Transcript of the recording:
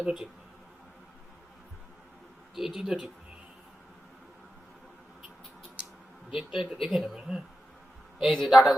তো ঠিক নেই, এটি তো ঠিক নেই। ডেটটা একটু দেখে নেবেন। হ্যাঁ, এই যে ডাটা।